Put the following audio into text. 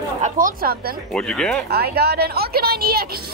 I pulled something. What'd you get? I got an Arcanine EX.